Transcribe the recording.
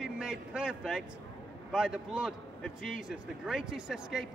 Been made perfect by the blood of Jesus. The greatest escape.